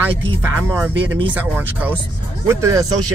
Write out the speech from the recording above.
Phạm or Vietnamese at Orange Coast with the associate.